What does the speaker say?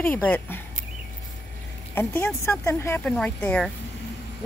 But, and then something happened right there.